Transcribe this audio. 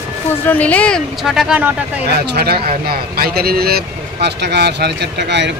খুচরো নিলে 6 টাকা 9 টাকা এরকম। হ্যাঁ, 6 টাকা না, পাইকারি নিলে 5 টাকা 4.5 টাকা এরকম।